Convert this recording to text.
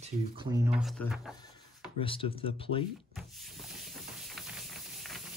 To clean off the rest of the plate.